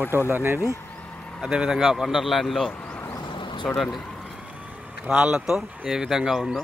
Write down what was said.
ఫోటోలు అనేవి. అదేవిధంగా వండర్ల్యాండ్లో చూడండి రాళ్లతో ఏ విధంగా ఉందో.